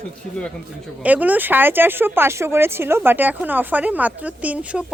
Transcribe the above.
ছিল, এখন 350। এগুলো 450, 500 করে ছিল, বাট এখন অফারে মাত্র 300।